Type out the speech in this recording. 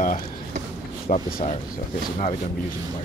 Stop the sirens. Okay, so now they're going to be using the mic.